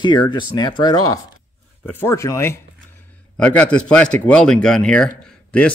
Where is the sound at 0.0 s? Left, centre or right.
Centre.